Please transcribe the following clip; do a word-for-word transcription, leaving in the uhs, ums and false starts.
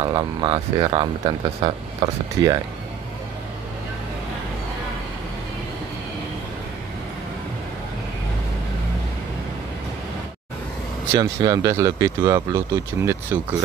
Malam masih ramai dan tersedia. Jam sembilan belas lebih dua puluh tujuh menit. Sugeng.